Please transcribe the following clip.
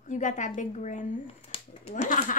You got that big grin. What?